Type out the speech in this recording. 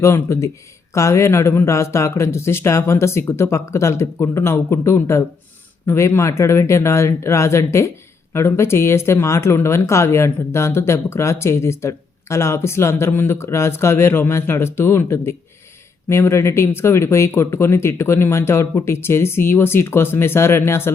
ఉంటుంది. కావ్య నడుమును రాజు తాకడం చూసి స్టాఫ్ అంతా సిగ్గుతో పక్కకు తల తిప్పుకుంటూ నవ్వుకుంటూ ఉంటారు. నువ్వేం మాట్లాడవేంటి అని రాజు అంటే నడుంపై చెయ్యేస్తే మాటలు ఉండవని కావ్య అంటుంది. దాంతో దెబ్బకు రాజు చేయి తీస్తాడు. అలా ఆఫీస్లో అందరి ముందు రాజు కావ్య రొమాన్స్ నడుస్తూ ఉంటుంది. మేము రెండు టీమ్స్గా విడిపోయి కొట్టుకొని తిట్టుకొని మంచి అవుట్పుట్ ఇచ్చేది CEO seat కోసమే సార్ అని అసలు.